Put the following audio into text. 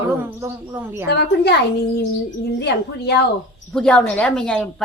ลงเลี้ยง แต่ว่าคุณยายนี่ยินเลี้ยงผู้เดียว ผู้เดียวนี่แหละแม่ใหญ่